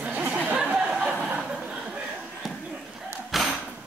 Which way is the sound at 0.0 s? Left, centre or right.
Right.